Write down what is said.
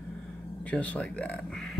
Just like that.